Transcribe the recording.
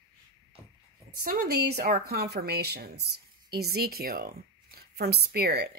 Some of these are confirmations. Ezekiel from Spirit.